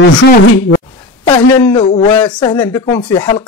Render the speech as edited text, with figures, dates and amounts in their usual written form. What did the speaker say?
وجوه. أهلا وسهلا بكم في حلقة.